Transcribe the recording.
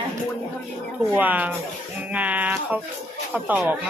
ถั่ว งา ข้าวตอกเนาะ